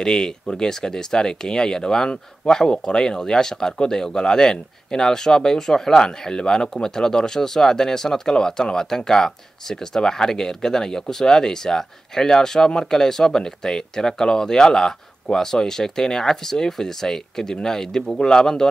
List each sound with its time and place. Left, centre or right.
0.0 s speech: left